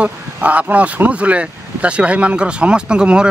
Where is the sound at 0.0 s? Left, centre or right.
Right.